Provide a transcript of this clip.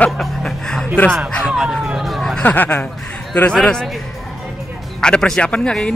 Terus kalau nggak ada videonya. Terus ada persiapan nggak kayak gini?